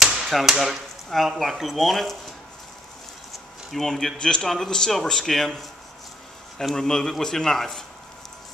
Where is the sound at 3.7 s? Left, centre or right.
Centre.